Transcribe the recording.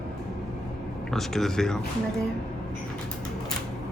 맛있게 드세요. 네.